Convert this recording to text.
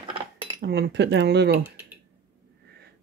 I'm going to put down a little